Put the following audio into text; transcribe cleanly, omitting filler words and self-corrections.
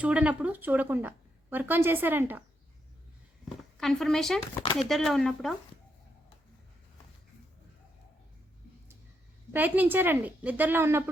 చూడనప్పుడు చూడకుండా work on చేశారంట. Confirmation నిద్రలో ఉన్నప్పుడు ప్రయత్నించారండి. నిద్రలో ఉన్నప్పుడు.